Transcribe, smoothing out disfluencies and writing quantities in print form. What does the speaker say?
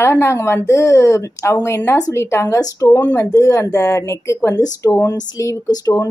நாங்கள் வந்து அவங்க என்ன சொல்லிட்டாங்க, ஸ்டோன் வந்து அந்த நெக்குக்கு வந்து ஸ்டோன், ஸ்லீவுக்கு ஸ்டோன்.